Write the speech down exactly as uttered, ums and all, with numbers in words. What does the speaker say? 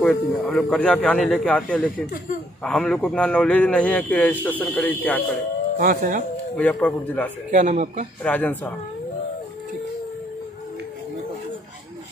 कोई नहीं। हम लोग कर्जा पिहानी लेके आते हैं, लेकिन हम लोग को उतना नॉलेज नहीं है कि रजिस्ट्रेशन करें क्या करें। कहाँ से हैं आप? मुजफ्फरपुर जिला से। क्या नाम है आपका? राजन साहब। ठीक।